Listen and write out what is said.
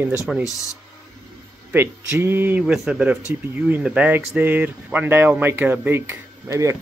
And this one is PETG with a bit of TPU in the bags there. One day I'll make a big, maybe a